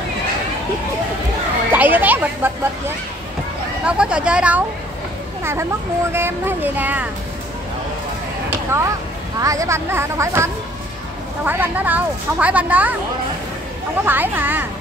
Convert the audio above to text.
Chạy cho bé bịch bịch bịch vậy. Đâu có trò chơi đâu. Cái này phải mất mua game hay gì nè. Có. À, cái banh đó hả? Đâu phải banh. Đâu phải banh đó đâu. Không phải banh đó. Không có phải mà.